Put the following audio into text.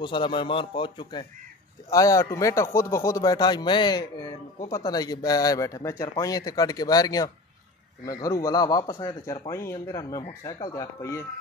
वो सारा मेहमान पहुंच चुका है। ते आया ऑटोमेटिक खुद ब खुद बैठा, मैं को पता नहीं कि आया बैठा। मैं चरपाई ते कट के बाहर गया, ते मैं घरों वला वापस आया ते चरपाई अंदर, मैं मोटरसाइकिल ते अख पई है।